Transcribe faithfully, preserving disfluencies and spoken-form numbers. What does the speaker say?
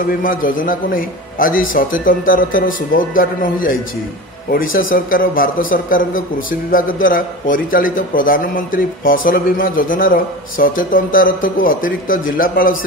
ବୀମା ଯୋଜନାକୁ ନେଇ ଆଜି ସଚେତନତା ରଥର ଶୁଭ ଉଦ୍ଘାଟନ ହୋଇଯାଇଛି। ଓଡ଼ିଶା ସରକାର ଓ ଭାରତ ସରକାରଙ୍କ କୃଷି ବିଭାଗ ଦ୍ୱାରା ପରିଚାଳିତ ପ୍ରଧାନମନ୍ତ୍ରୀ ଫସଲ ବୀମା ଯୋଜନାର ସଚେତନତା ରଥକୁ ଅତିରିକ୍ତ ଜିଲ୍ଲାପାଳ।